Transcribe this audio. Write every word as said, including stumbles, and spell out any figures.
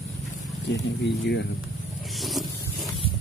Chia video.